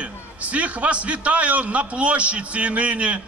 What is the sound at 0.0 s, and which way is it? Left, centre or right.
A man's voice, right.